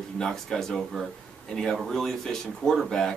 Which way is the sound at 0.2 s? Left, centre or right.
Centre.